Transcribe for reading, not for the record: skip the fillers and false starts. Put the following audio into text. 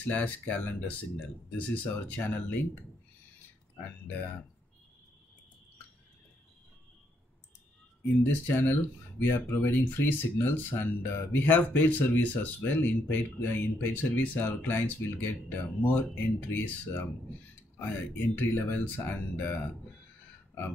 /calendar signal. This is our channel link, and in this channel we are providing free signals, and we have paid service as well. In paid service, our clients will get more entries, entry levels, and